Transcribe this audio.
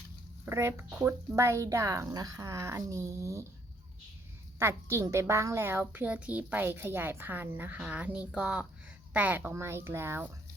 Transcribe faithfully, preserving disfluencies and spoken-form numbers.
เล็บคุดใบด่างนะคะ อันนี้ ตัดกิ่งไปบ้างแล้วเพื่อที่ไปขยายพันธุ์นะคะ นี่ก็แตกออกมาอีกแล้ว